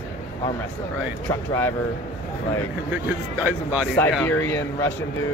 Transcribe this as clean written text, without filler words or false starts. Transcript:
Arm wrestling. Right. Truck driver, like Siberian, Russian dude.